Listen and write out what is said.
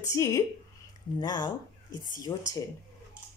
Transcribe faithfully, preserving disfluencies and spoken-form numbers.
Two, now it's your turn.